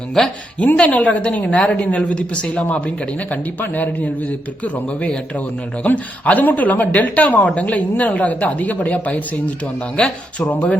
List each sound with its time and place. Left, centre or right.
0.2 s speech: centre
0.8 s a woman's voice: left